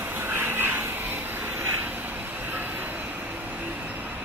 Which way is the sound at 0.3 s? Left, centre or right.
Right.